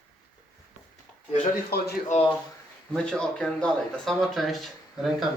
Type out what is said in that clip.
Jeżeli chodzi o mycie okien, dalej ta sama część rękawicy.